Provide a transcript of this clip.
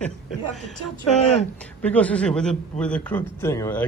You have to tilt your head. Because you see, with the crooked thing, I